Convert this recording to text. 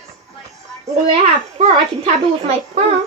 Well, they have fur. I can tap it with my fur.